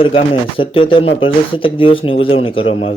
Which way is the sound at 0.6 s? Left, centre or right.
Left.